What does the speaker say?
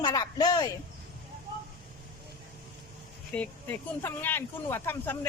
มารับเลย แต่คุณทำงานคุณว่าทำสำเร็จ